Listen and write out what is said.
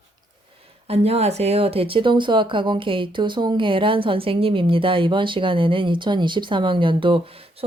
안녕하세요. 대치동 수학학원 K2 송혜란 선생님입니다. 이번 시간에는 2023학년도